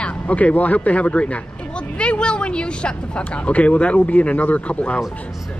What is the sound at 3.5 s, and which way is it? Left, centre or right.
Speech, left.